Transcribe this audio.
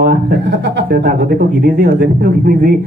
Saya takutnya kok gini sih, maksudnya kok gini sih.